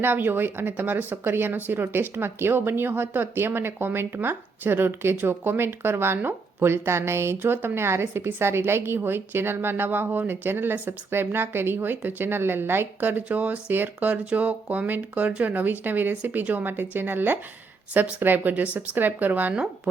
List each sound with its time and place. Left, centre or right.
0.0 s speech: right